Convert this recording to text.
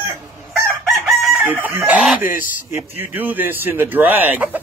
If you do this in the drag,